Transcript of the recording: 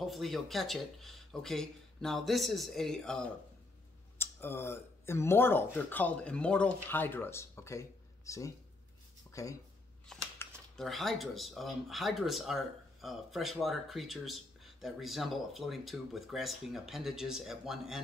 Hopefully you'll catch it. Okay, now this is a immortal. They're called immortal hydras. Okay, see? Okay. They're hydras. Hydras are freshwater creatures that resemble a floating tube with grasping appendages at one end.